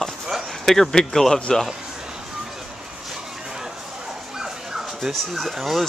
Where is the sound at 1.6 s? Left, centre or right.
Centre.